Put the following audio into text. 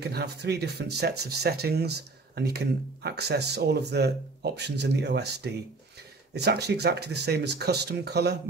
You can have three different sets of settings and you can access all of the options in the OSD. It's actually exactly the same as custom color.